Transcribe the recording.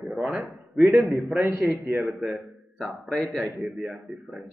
0 ആണ്. വീണ്ടും ഡിഫറൻഷിയേറ്റ് ചെയ്യുക, വിത്ത് സെപ്പറേറ്റ് ആയിട്ട് എഴുതിയ ഡിഫറൻഷിയേറ്റ്.